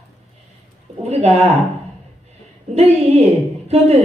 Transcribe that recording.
우리가 너희 그들.